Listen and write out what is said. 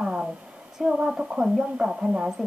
าม เชื่อว่าทุกคนย่อมปรารถนาสิ่ง